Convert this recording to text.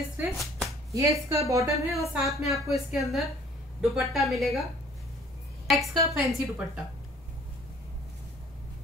ये इसका बॉटम है और साथ में आपको इसके अंदर दुपट्टा मिलेगा, एक्स का फैंसी दुपट्टा।